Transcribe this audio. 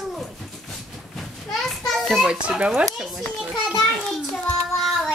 Вот сюда, вот, мой сладкий. Никогда не целовала.